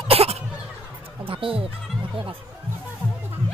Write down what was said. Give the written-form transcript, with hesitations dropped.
Jhapi, jhapi ulaise.